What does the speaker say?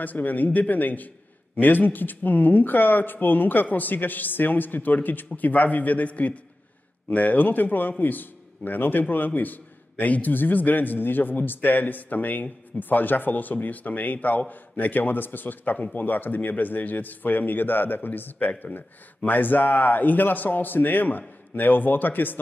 Escrevendo, independente. Mesmo que, tipo, nunca, tipo, eu nunca consiga ser um escritor que, tipo, que vá viver da escrita, né? Eu não tenho problema com isso, né? Não tenho problema com isso. Né? Inclusive os grandes, Lígia Vogue Teles também, já falou sobre isso também e tal, né? Que é uma das pessoas que está compondo a Academia Brasileira de Letras, foi amiga da Clarice Lispector, né? Mas em relação ao cinema, né, eu volto à questão.